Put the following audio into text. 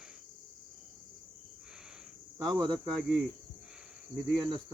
ತಾವು ಅದಕ್ಕಾಗಿ ನಿಧಿಯನ್ನು.